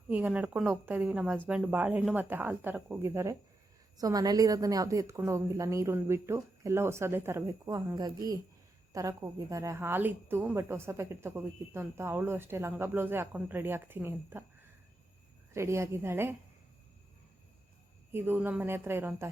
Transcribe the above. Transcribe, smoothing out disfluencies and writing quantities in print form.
ಈಗ ನಡ್ಕೊಂಡು ಹೋಗ್ತಾ ಇದೀವಿ. ನಮ್ಮ ಹಸ್ಬೆಂಡ್ ಬಾಳೆಹಣ್ಣು ಮತ್ತು ಹಾಲು ತರಕ್ಕೆ ಹೋಗಿದ್ದಾರೆ. ಸೊ ಮನೇಲಿರೋದನ್ನ ಯಾವುದೂ ಎತ್ಕೊಂಡು ಹೋಗಿಲ್ಲ, ನೀರೊಂದು ಬಿಟ್ಟು ಎಲ್ಲ ಹೊಸದೇ ತರಬೇಕು. ಹಾಗಾಗಿ ತರಕ್ಕೆ ಹೋಗಿದ್ದಾರೆ. ಹಾಲಿತ್ತು, ಬಟ್ ಹೊಸ ಪ್ಯಾಕೆಟ್ ತೊಗೋಬೇಕಿತ್ತು ಅಂತ. ಅವಳು ಅಷ್ಟೇ ಲಂಗ ಬ್ಲೌಸೇ ಹಾಕ್ಕೊಂಡು ರೆಡಿ ಆಗ್ತೀನಿ ಅಂತ ರೆಡಿಯಾಗಿದ್ದಾಳೆ. ಇದು ನಮ್ಮ ಮನೆ ಹತ್ರ ಇರೋಂಥ.